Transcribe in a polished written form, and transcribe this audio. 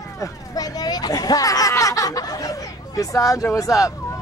Right there. Cassandra, what's up?